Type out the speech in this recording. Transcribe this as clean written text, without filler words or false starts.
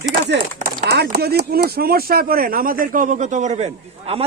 ঠিক আছে? আর যদি কোনো সমস্যা পড়েন আমাদেরকে অবগত করবেন।